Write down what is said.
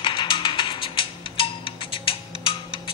(no speech)